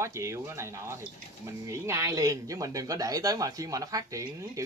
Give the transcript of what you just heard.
Chịu nó này nọ thì mình nghĩ ngay liền, chứ mình đừng có để tới mà khi mà nó phát triển triệu.